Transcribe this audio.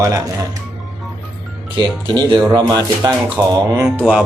อยแล้วนะฮะ โอเค ทีนี้เดี๋ยวเรามาติดตั้งของตัว